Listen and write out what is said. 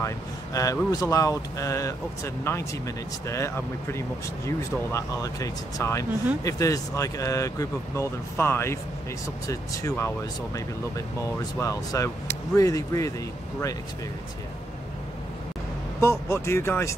We was allowed up to 90 minutes there, and we pretty much used all that allocated time. If there's like a group of more than 5, it's up to 2 hours or maybe a little bit more as well. So really, really great experience here. But what do you guys